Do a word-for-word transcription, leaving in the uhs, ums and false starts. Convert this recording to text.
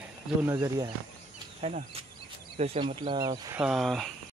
जो नज़रिया है, है ना, जैसे मतलब आ,